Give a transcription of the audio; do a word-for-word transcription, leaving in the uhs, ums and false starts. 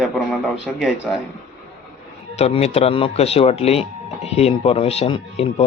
त्या प्रमाणात औषध घ्यायचं आहे. तर मित्रांनो, कशी वाटली ही इन्फॉर्मेशन? इन्फॉ.